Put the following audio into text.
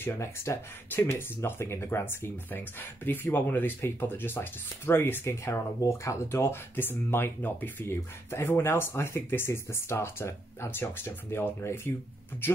Your next step. 2 minutes is nothing in the grand scheme of things, but if you are one of these people that just likes to throw your skincare on and walk out the door, this might not be for you. For everyone else, I think this is the starter antioxidant from The Ordinary. If you just